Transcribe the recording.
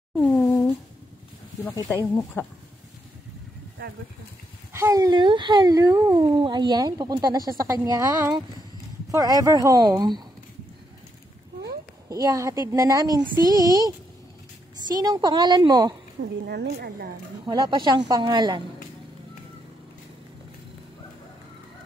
Hindi makita yung mukha. Tago siya. Hello, hello. Ayan, pupunta na siya sa kanyang forever home. Ihahatid na namin si... Sinong pangalan mo? Hindi namin alam. Wala pa siyang pangalan.